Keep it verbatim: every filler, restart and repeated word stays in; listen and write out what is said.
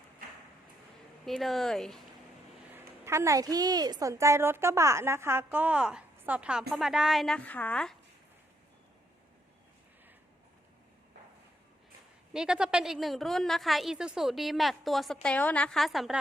นี่เลย ท่านไหนที่สนใจรถกระบะนะคะ ก็สอบถามเข้ามาได้นะคะ นี่ก็จะเป็นอีกหนึ่งรุ่นนะคะ Isuzu D-Max ตัว Stealth นะคะสำหรับ